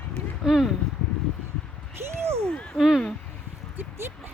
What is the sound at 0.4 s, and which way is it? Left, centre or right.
Speech, centre.